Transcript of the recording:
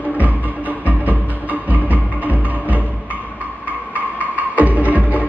(no speech)